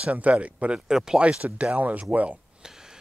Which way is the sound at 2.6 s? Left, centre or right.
Centre.